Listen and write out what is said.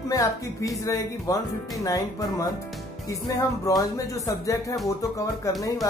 में आपकी फीस रहेगी 159 पर मंथ। इसमें हम ब्रॉन्ज में जो सब्जेक्ट है वो तो कवर करने ही वाले।